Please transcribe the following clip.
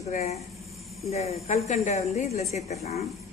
இந்த கல்கண்டை வந்து இதில் சேர்த்துடலாம்.